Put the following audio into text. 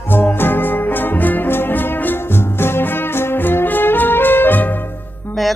คง แม่